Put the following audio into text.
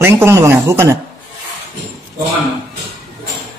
Lengkong nih, Bang, ya? Bukan ya? Bohongan.